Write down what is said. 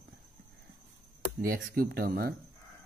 இந்த X cube டேர்மை.